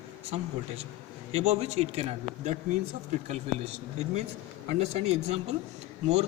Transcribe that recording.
some voltage, above which it cannot be. That means of critical field resistance. It means, understanding example, more.